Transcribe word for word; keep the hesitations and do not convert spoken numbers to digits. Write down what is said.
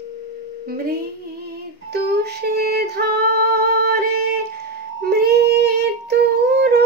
মৃত্যু সে ধরে মৃত্যুর।